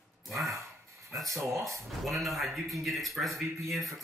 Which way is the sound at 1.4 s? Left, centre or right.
Right.